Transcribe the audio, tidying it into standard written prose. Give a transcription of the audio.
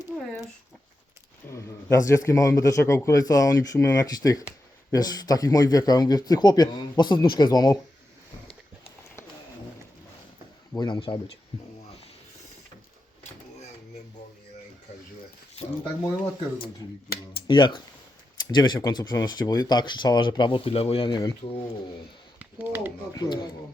Czujesz? Ja z dzieckiem małym będę czekał kolejce, a oni przyjmują jakiś tych, wiesz, w takich moich wiekach. Ja mówię, ty chłopie, bo sobie nóżkę złamał. Wojna musiała być. Jak mnie boli ręka źle. No tak moją matkę wykończyli, kurwa. I jak? Gdzie wy się w końcu przenosicie? Bo ta krzyczała, że prawo, ty lewo, ja nie wiem. Tu. Na prawo.